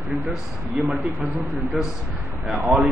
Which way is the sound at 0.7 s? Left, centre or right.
Centre.